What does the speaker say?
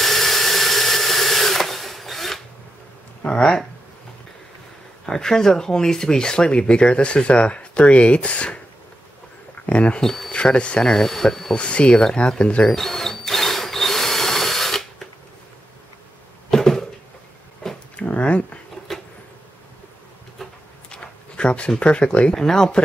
Alright. It turns out the hole needs to be slightly bigger. This is a 3/8. And I'll try to center it, but we'll see if that happens, right? Alright. Drops in perfectly. And now I'll put